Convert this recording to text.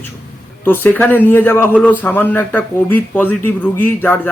তো সেখানে নিয়ে যাওয়া হলো সামান্য একটা কোভিড পজিটিভ রুগী, যার